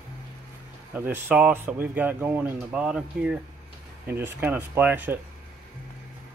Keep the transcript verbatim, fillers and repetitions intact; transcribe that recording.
Of this sauce that we've got going in the bottom here and just kind of splash it.